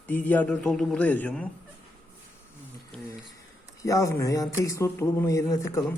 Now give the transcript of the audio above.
DDR4 olduğu burada yazıyor mu? Yazmıyor. Yani tek slot dolu, bunun yerine takalım.